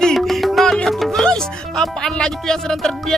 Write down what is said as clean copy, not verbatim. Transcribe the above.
Nah, lihat tuh guys, apaan lagi tuh yang sedang terdiam.